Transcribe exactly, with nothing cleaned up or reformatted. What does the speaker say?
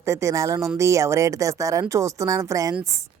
తినాలని ఉంది, ఎవరేటి తెస్తారని చూస్తున్నాను ఫ్రెండ్స్.